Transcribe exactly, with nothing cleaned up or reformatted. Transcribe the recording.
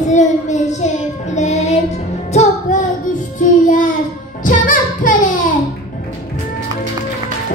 Ölmeyi şeref bilek, toprağa düştüğü yer Çanakkale.